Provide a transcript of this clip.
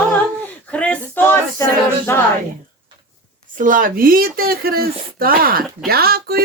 Христос ся рождає. Славіте Христа! Дякую.